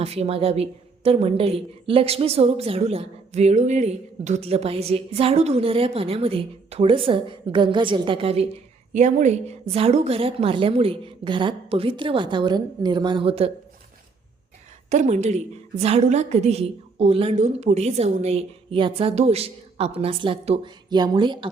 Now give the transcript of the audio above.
माफी मागावी. तर मंडळी, लक्ष्मी स्वरूप झाडूला वेळोवेळी धुतलं पाहिजे. झाडू धुणाऱ्या पाण्यामध्ये थोडंसं गंगाजल टाकावे. यामुळे झाडू घरात मारल्यामुळे घरात पवित्र वातावरण निर्माण होतं. तर मंडळी, झाडूला कधीही ओलांडून पुढे जाऊ नये, याचा दोष आपणास लागतो. यामुळे.